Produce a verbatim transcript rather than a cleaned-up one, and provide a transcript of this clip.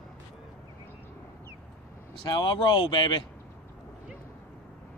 That's how I roll, baby.